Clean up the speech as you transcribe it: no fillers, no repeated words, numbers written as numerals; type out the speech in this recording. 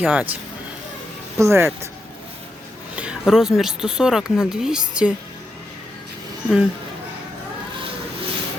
Плед. Розмір 140 на 200.